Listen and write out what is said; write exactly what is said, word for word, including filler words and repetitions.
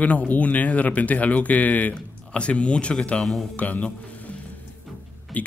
Que nos une de repente es algo que hace mucho que estábamos buscando. Y